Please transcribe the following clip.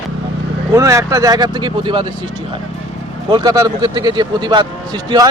কোনো একটা জায়গা থেকে প্রতিবাদের সৃষ্টি হয়, কলকাতার বুকের থেকে যে প্রতিবাদ সৃষ্টি হয়।